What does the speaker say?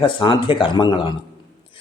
സാധ്യ കർമ്മങ്ങളാണ്.